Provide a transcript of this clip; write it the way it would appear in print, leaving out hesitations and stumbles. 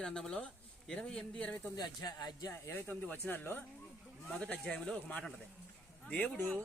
గ్రంథంలో 28, 29 29 వచనాల్లో మొదటి అధ్యాయంలో ఒక మాట ఉంటది. దేవుడు.